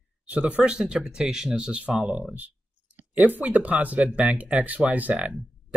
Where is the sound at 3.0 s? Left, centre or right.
Right.